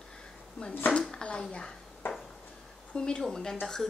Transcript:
เหมือนอะไรอะ พูดไม่ถูกเหมือนกันแต่คือ